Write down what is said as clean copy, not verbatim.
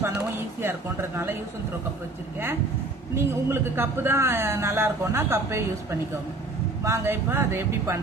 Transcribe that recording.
பண்ணவும் ஈஸியாக இருக்கும்ன்றதுனால use and throw cup வச்சுருக்கேன். நீங்கள் உங்களுக்கு கப்பு தான் நல்லா இருக்கும்னா கப்பே யூஸ் பண்ணிக்கோங்க. வாங்க இப்போ அதை எப்படி பண்ணுறது.